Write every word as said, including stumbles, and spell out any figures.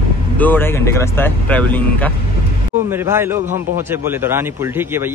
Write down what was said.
दो ढाई घंटे का रास्ता है ट्रैवलिंग का। तो मेरे भाई लोग हम पहुंचे बोले तो रानीपुल, ठीक है भाई।